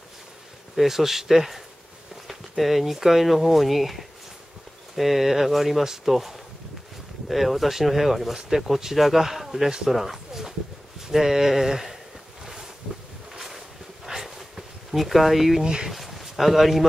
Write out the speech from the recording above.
そして、2階の方に、上がりますと、私の部屋があります。で、こちらがレストランで、2階に上がりま